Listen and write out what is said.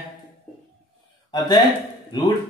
अतः रूट।